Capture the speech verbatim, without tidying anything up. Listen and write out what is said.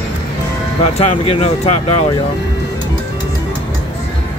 About time to get another top dollar, y'all.